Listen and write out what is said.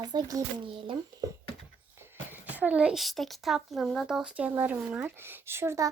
Fazla girmeyelim. Şöyle işte kitaplığımda dosyalarım var. Şurada.